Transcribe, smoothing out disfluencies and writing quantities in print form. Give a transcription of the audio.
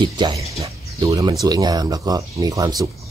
จิตใจนะดูแล้วมันสวยงามแล้วก็มีความสุข